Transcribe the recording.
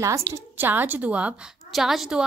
Last Chaj Doab. Chaj Doab.